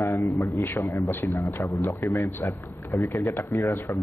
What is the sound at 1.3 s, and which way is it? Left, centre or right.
Speech, left.